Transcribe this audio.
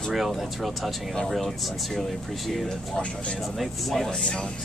It's real touching, and I real sincerely appreciate it from the fans, and they say that, you know.